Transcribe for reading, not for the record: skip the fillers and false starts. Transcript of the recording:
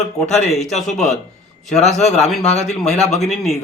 कोठारे हिच्यासोबत शहरासह ग्रामीण भागातील महिला भगिनींनी.